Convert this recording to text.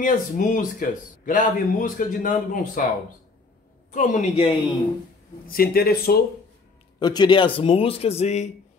Minhas músicas, grave música de Nando Gonçalves. Como ninguém se interessou, eu tirei as músicas e